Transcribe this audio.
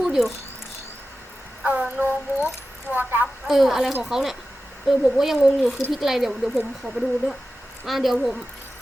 พูดอยู่ เออ no move wall jump เออ อะไรของเขาเนี่ย เออ ผมก็ยังงงอยู่คือ trick อะไร เดี๋ยวผมขอไปดูด้วย เดี๋ยวผม